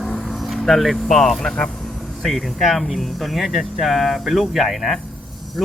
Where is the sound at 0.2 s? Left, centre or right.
Centre.